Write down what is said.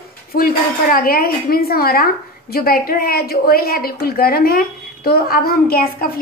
फूल कर ऊपर आ गया है। It means हमारा जो बैटर है, जो ऑयल है, बिल्कुल गर्म है। तो अब हम गैस का